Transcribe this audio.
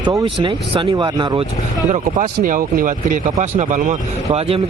24ને શનિવારના રોજ. મિત્રો, કપાસની આવકની વાત કરીએ કપાસના ભાવમાં તો આજે.